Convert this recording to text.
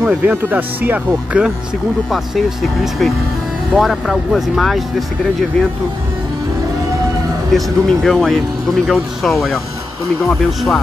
Um evento da Cia Rocam, segundo o passeio ciclístico aí. Bora para algumas imagens desse grande evento desse domingão aí, domingão de sol aí, ó. Domingão abençoado.